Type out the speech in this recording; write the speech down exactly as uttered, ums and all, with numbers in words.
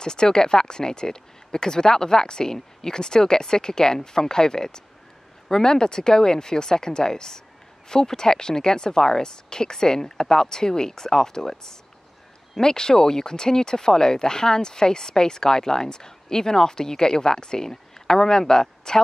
To still get vaccinated, because without the vaccine, you can still get sick again from COVID. Remember to go in for your second dose. Full protection against the virus kicks in about two weeks afterwards. Make sure you continue to follow the hand-face space guidelines even after you get your vaccine. And remember, tell